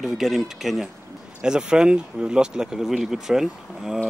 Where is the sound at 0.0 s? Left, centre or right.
Centre.